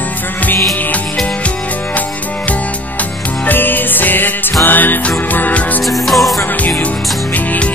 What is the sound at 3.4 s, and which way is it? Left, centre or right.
Music, left.